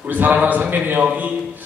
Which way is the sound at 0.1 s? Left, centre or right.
Right.